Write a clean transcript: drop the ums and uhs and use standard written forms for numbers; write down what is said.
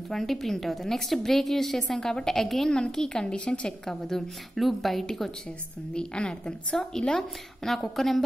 20 print అవుతుంది. Next break use చేసాం కాబట్టి అగైన్ మనకి ఈ కండిషన్ చెక్ అవ్వదు, లూప్ బయటికి వచ్చేస్తుంది అని అర్థం. సో ఇలా నాకు ఒక్క నెంబర్.